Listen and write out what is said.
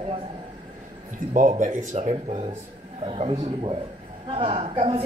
Nanti bawa bag extra pampers. Kat masjid dia buat. Ha, kat masjid.